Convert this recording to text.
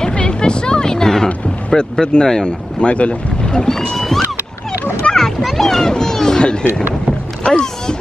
E peshojnë. Prit, prit në rajon. Majtole.